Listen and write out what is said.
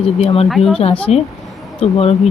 যদি আমার ভিউজ আসে তো বড়।